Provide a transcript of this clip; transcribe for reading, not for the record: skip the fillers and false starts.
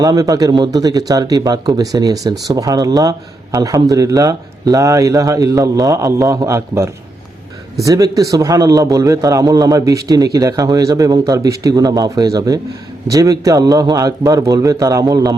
কালামে পাকের মধ্য থেকে চারটি বাক্য বেছে নিয়েছেন: সুবহানাল্লাহ, আলহামদুলিল্লাহ, লা ইলাহা ইল্লাল্লাহ, আল্লাহু আকবার। যে ব্যক্তি সুবহানাল্লাহ বলবে তার আমলনামায় 20টি নেকি লেখা হয়ে যাবে এবং তার 20টি গুনাহ মাফ হয়ে যাবে। যে ব্যক্তি আল্লাহু আকবার বলবে তার আমল।